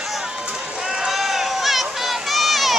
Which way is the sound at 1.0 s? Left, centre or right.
Centre.